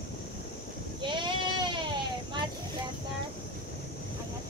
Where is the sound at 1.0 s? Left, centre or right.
Centre.